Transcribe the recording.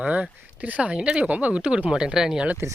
திரிசா என்னடி உங்க அம்மா விட்டு கொடுக்க மாட்டேன்ற நீ? நல்லா திரிசா.